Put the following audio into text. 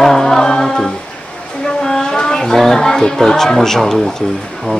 Thì nó từ từ chỉ mua rồi thì họ.